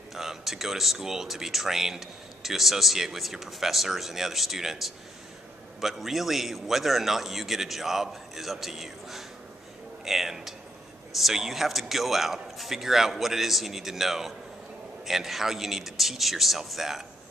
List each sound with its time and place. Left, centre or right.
0.1 s speech: centre